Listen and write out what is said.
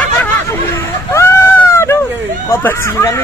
Aduh, kok bajingan.